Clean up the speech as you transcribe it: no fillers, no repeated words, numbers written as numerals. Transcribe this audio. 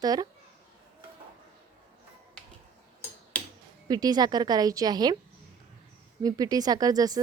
तर पिठी साखर करायची आहे. मी पिठी साखर जसं